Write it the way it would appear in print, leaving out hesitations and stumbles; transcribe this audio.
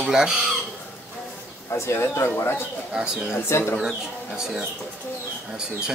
Doblar hacia adentro del guarache. Hacia adentro al centro. Del guarache, hacia el centro.